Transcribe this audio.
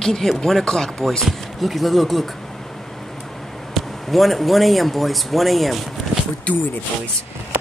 Hit 1 o'clock, boys. Look, look, look, look. 1 a.m., boys. 1 a.m. We're doing it, boys.